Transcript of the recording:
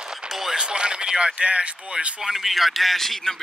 Boys, 400 meter yard dash. Boys, 400 meter yard dash, heat number.